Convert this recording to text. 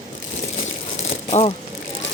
Oh.